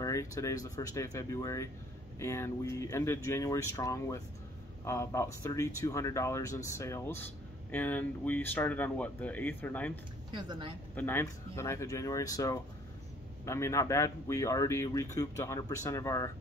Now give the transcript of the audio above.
Today's the first day of February, and we ended January strong with about $3,200 in sales. And we started on what, the 8th or 9th? It was the 9th. The 9th? Yeah. The 9th of January. So, I mean, not bad. We already recouped 100% of our